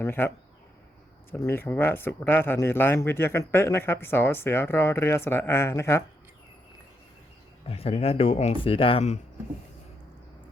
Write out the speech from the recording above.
ห็นไหมครับ จะมีคำว่าสุราษฎร์ธานีลายมือเดียวกันเป๊ะนะครับสอเสือรอเรือสระอานะครับ คราวนี้ถ้าดูองค์สีดำ